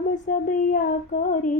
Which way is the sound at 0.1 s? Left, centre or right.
Left.